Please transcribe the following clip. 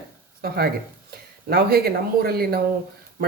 So ಹಾಗೆ ನಾವು ಹೇಗೆ ನಮ್ಮೂರಲ್ಲಿ ನಾವು.